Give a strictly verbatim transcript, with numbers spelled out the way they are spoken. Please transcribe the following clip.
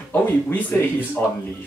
Oh, we, we say he's on leave.